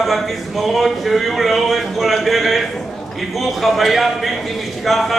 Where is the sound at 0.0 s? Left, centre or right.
Centre.